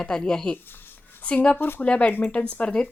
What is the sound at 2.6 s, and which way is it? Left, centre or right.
Speech, left.